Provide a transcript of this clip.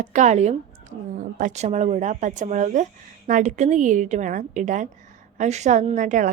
തക്കാളിയും പച്ചമുളകും ഇടുക. പച്ചമുളക് നടുക്കുന്ന് കീറിയിട്ട് വേണം ഇടാൻ. അതിനുശേഷം അത് നന്നായിട്ട്.